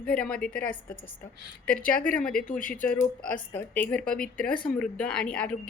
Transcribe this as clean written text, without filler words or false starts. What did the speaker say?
घरामध्ये तर असतंच असतं. तर ज्या घरामध्ये तुळशीचं रोप असतं ते घर पवित्र, समृद्ध आणि आरोग्य.